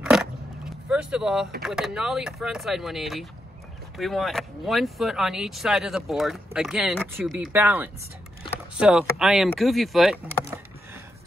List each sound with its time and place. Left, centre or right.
0.0 s vehicle: centre
1.6 s speech: centre